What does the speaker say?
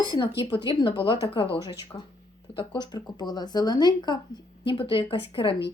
Бусинок їй потрібна була така ложечка. То також прикупила зелененька, нібито якась керамічна.